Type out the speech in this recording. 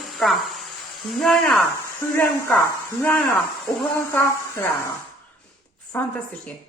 K, Jana, siódemka, jana, ósemka, jana. Fantastycznie.